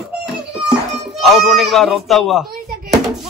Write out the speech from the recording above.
Out होने के बाद रोता हुआ।